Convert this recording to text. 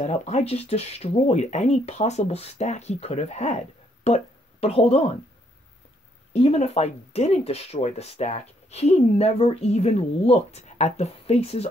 Setup, I just destroyed any possible stack he could have had. But hold on. Even if I didn't destroy the stack, he never even looked at the faces.